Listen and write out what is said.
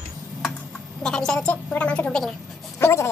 দেখার বিষয় হচ্ছে পুরোটা মাংস ঢুকবে কিনা।